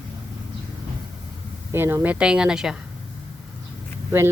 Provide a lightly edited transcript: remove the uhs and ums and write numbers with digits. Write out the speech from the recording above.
Ayan o, may tenga na siya. When